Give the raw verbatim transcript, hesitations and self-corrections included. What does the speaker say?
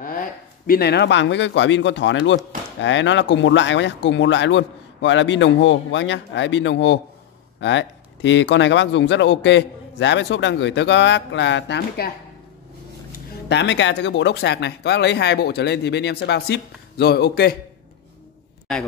Đấy, pin này nó bằng với cái quả pin con thỏ này luôn. Đấy, nó là cùng một loại các bác nhá, cùng một loại luôn, gọi là pin đồng hồ các bác nhá. Đấy, pin đồng hồ. Đấy, thì con này các bác dùng rất là ok. Giá bên shop đang gửi tới các bác là tám mươi k. tám mươi k cho cái bộ đốc sạc này. Các bác lấy hai bộ trở lên thì bên em sẽ bao ship. Rồi ok. Này.